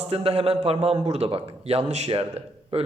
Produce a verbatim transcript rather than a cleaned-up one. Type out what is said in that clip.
Bastığında hemen parmağım burada bak. Yanlış yerde. Böyle.